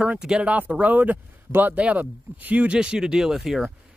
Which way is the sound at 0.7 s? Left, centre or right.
Right.